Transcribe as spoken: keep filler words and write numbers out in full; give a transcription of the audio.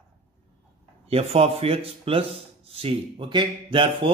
F of x plus c. Okay, therefore.